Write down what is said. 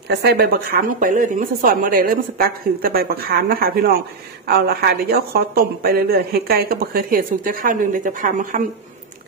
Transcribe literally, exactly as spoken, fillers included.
ถ้าใส่ใบบักขามลงไปเลยนี่มันจะสอนมาได้เลยมันจะตักถือแต่ใบบักขามนะคะ พี่น้องเอาละค่ะเดี๋ยวขอต้มไปเรื่อยๆให้ไก่กับมะเขือเทศสุกจะข้าวนึงเดี๋ยวจะพามาค้ำ